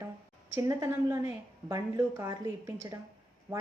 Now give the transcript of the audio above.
చిన్నతనంలోనే బండ్లు కార్లు ఇప్పించడం.